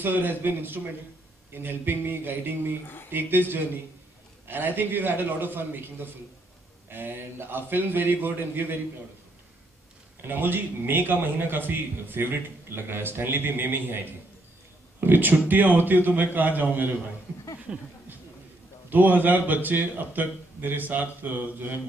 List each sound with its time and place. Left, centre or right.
0.0 s a man's voice: right
10.2 s a man's voice: right
15.0 s a man's voice: right
17.7 s speech: centre
18.9 s a man's voice: right